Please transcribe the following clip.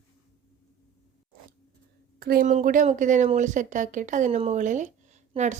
ക്രീമും കൂടി നമുക്കിതിന്റെ മുകളിൽ സെറ്റാക്കിയിട്ട് അതിന്റെ മുകളിൽ നട്ട്സ്.